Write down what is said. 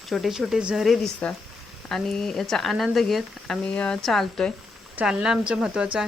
छोटे छोटे झरे दिसतात आणि याचा आनंद घेत आम्ही चालतोय. चालणं आमचं महत्त्वाचं आहे.